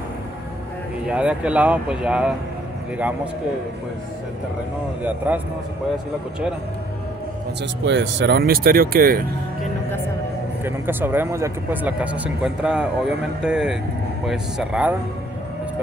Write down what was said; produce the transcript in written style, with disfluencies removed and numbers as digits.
Y ya de aquel lado, pues ya digamos que pues el terreno de atrás, ¿no? Se puede decir la cochera. Entonces pues será un misterio que nunca sabremos. Que nunca sabremos, ya que pues la casa se encuentra obviamente pues cerrada.